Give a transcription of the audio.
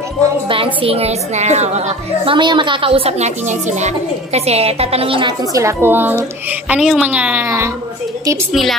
Band singers na. Oo. Mamaya makakausap natin yan sila. Kasi tatanungin natin sila kung ano yung mga tips nila.